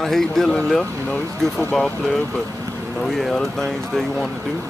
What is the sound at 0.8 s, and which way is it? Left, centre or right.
Speech, centre.